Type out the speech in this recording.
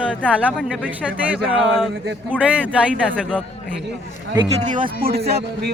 झाला म्हणण्यापेक्षा ते पुढे जाईना सगळं हे. एक एक दिवस पुढचं.